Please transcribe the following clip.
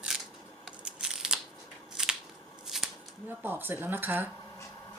เมื่อปอกเสร็จแล้วนะคะ